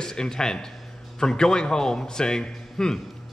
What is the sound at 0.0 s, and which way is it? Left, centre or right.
A man's voice, centre.